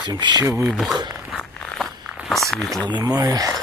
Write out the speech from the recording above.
Ще вибух. Світла немає.